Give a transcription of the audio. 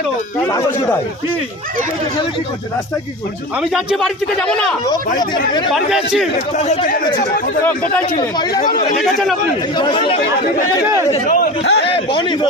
কাগজ কোথায়? আমি যাচ্ছি, বাড়ি থেকে যাবো না, বাড়িতে যাচ্ছি। কোথায় ছিলেন? দেখেছেন আপনি? দেখেছেন?